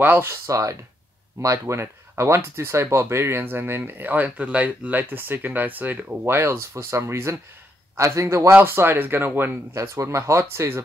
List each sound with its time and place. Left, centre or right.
0.0 s speech: right
0.3 s speech: right
8.5 s speech: right
9.8 s speech: right